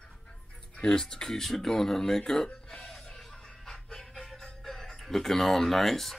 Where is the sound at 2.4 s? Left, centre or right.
Centre.